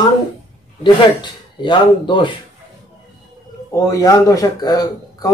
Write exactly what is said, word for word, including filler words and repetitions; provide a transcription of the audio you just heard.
Defect यान दोष, वो यान दोष।